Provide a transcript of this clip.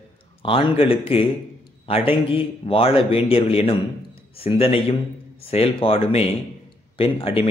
ஆண்களுக்கு அடங்கி வாழ வேண்டியவர்கள் எனும் சிந்தனையும் செயல்பாடுமே பெண் அடிமை.